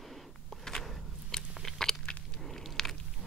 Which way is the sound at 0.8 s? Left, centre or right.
Centre.